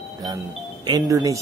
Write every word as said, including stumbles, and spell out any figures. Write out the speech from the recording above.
Dan Indonesia.